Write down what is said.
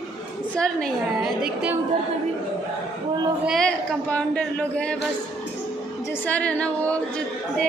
Sir नहीं आया है। देखते हैं उधर पे भी वो लोग है, कंपाउंडर लोग है, बस जो सर है ना वो जो।